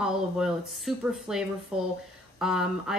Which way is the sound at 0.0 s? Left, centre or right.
Centre.